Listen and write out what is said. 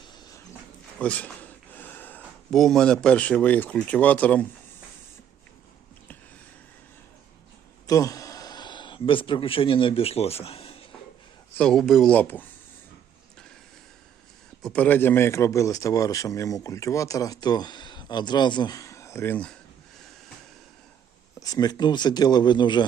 Ось був у мене перший виїзд культиватором, то без приключення не обійшлося. Загубив лапу. Попередньо ми як робили з товаришем йому культиватора, то одразу він смикнув це діло, видно, вже.